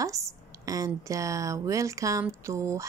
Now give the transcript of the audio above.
And welcome to.